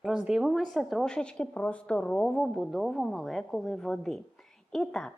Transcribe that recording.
Роздивимося трошечки просторову будову молекули води. І так,